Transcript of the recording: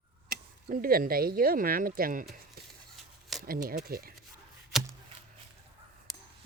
มันเดือนใดเยอะหมามันจัง อันนี้เอาเถอะ